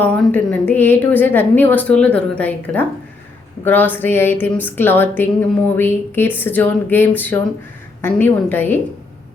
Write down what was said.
బాగుంటుందండి. A to Z అన్ని వస్తువులు దొరుకుతాయి ఇక్కడ. Grocery items, clothing, movie, kids zone, games zone అన్నీ ఉంటాయి.